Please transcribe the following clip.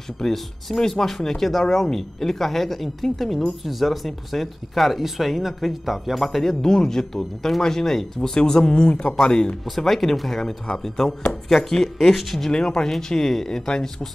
De preço. Se meu smartphone aqui é da Realme, ele carrega em 30 minutos de 0 a 100% e, cara, isso é inacreditável. E a bateria dura o dia todo. Então imagina aí, se você usa muito o aparelho, você vai querer um carregamento rápido. Então fica aqui este dilema pra gente entrar em discussão.